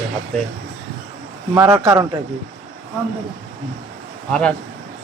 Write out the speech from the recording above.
হাতে। মারার কারণটা কি? আর।